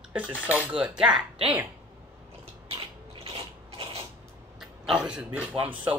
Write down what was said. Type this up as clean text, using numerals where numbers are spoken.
This is so good. God damn. Oh, this is beautiful. I'm so